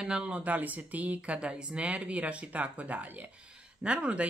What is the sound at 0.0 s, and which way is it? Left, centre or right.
Speech, centre.